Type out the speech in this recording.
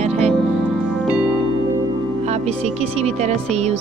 है। आप इसे किसी भी तरह से यूज़।